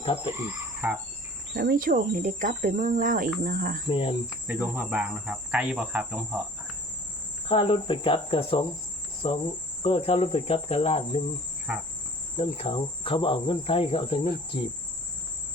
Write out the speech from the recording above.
กลับไปอีก ครับ แล้วไม่โชคนี่ได้กลับไปเมืองลาวอีกนะคะ แม่น ไปหลวงพ่อบางนะครับ ไกลบ่ครับหลวงพ่อ ค่ารถไปกลับก็สองก็ค่ารถไปกลับก็ล้านหนึ่ง ครับ นั่นเขาบ่เอาเงินไทยเขาเอาแต่เงินกีบ